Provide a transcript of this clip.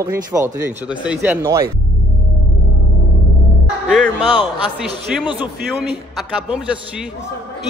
A gente volta, gente. 1, 2, 3 e é nóis. Irmão, assistimos o filme, acabamos de assistir.